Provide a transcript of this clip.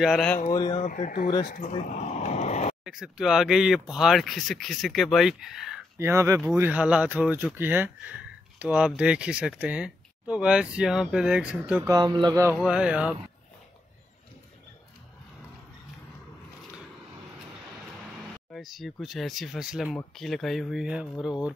जा रहा है। और यहाँ पे टूरिस्ट भाई देख सकते हो आगे ये पहाड़ खिसक खिसक के भाई यहाँ पे बुरी हालात हो चुकी है, तो आप देख ही सकते हैं। तो गाइस यहाँ पे देख सकते हो काम लगा हुआ है यहाँ। गाइस ये कुछ ऐसी फसल है, मक्की लगाई हुई है और।